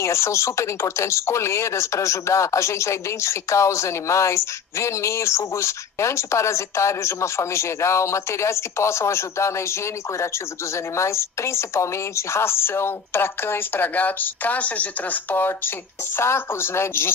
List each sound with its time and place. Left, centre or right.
0.0 s a woman's voice: left